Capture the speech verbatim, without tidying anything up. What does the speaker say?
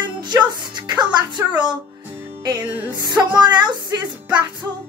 Just collateral in someone else's battle.